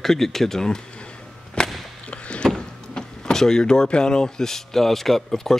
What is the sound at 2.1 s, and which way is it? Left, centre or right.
Rowboat, left.